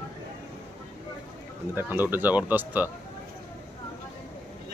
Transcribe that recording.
ଦେଖନ୍ତୁ, ଗୋଟେ ଜବରଦସ୍ତ।